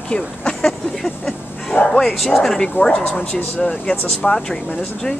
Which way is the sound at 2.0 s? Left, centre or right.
Centre.